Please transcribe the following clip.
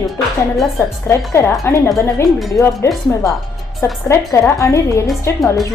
YouTube चॅनलला subscribe करा आणि नवनवीन व्हिडिओ अपडेट्स मिळवा. सबस्क्राईब करा आणि real estate knowledge.